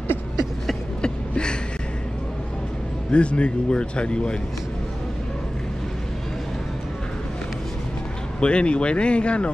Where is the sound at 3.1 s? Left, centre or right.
Left.